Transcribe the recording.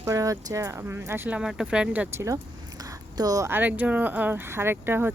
পরে হচ্ছে আসলে আমার একটা ফ্রেন্ড যাচ্ছিল, তো আরেকটা।